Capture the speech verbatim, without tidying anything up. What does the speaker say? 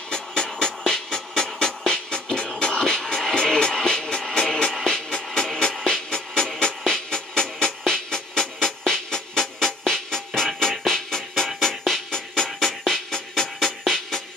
(no speech)